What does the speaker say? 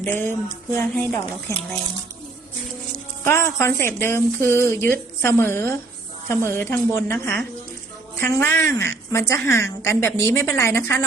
เดิมเพื่อให้ดอกเราแข็งแรง ก็คอนเซปต์เดิมคือยึดเสมอเสมอทางบนนะคะ ทางล่างอ่ะ มันจะห่างกันแบบนี้ไม่เป็นไรนะคะ